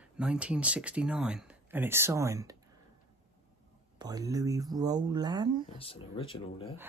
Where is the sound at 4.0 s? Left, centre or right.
Centre.